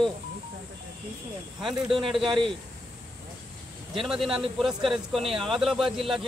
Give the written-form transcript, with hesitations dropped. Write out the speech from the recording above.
Henry Dunant గారి జన్మదినాన్ని పురస్కరించుకొని ఆదిలాబాద్ జిల్లా.